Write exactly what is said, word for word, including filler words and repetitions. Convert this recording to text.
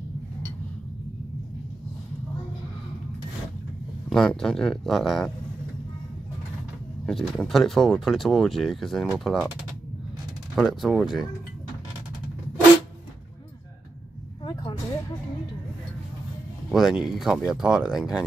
No, don't do it like that. And pull it forward, pull it towards you, because then we'll pull up. Pull it towards you. I can't do it. How can you do it? Well, then you, you can't be a pilot then, can you?